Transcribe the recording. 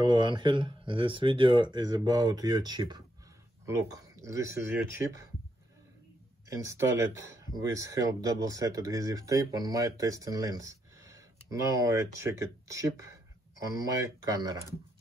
Hello Angel, this video is about your chip. Look, this is your chip installed with help double-sided adhesive tape on my testing lens. Now I check it chip on my camera.